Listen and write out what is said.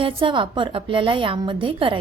याचा वापर आपल्याला यामध्ये करायचा.